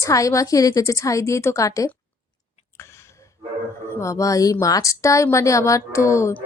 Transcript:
ছাই মাখিয়ে রেখেছে, ছাই দিয়েই তো কাটে। বাবা, এই মাছটাই মানে আমার তো।